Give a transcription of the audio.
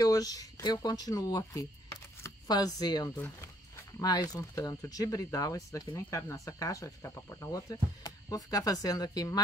Hoje eu continuo aqui fazendo mais um tanto de bridal. Esse daqui nem cabe nessa caixa, vai ficar para pôr na outra. Vou ficar fazendo aqui